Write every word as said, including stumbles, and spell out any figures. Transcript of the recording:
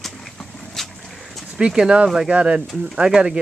Speaking of, I gotta, I gotta get.